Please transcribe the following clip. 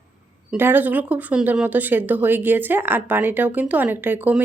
ঢ্যাঁড়সগুলো খুব সুন্দর মতো সেদ্ধ হয়ে গিয়েছে আর পানিটাও কিন্তু অনেকটাই কমে।